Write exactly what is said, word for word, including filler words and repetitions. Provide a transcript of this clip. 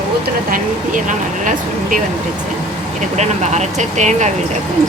ஊற்றின தண்ணியெல்லாம் நல்லா சுண்டி வந்துருச்சு. இது கூட நம்ம அரைச்ச தேங்காய் விழுதை கொஞ்சம்.